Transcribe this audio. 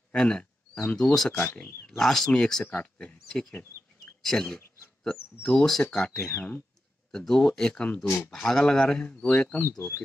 है ना, हम 2 से काटेंगे, लास्ट में 1 से काटते हैं, ठीक है। चलिए तो 2 से काटे हम तो 2 एकम 2, भागा लगा रहे हैं, 2 एकम 2।